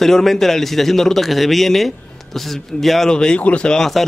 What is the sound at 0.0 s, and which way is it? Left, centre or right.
A man's voice, centre.